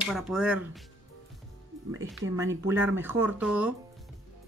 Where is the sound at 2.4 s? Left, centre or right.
Centre.